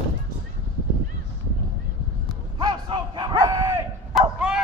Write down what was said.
Household cavalry!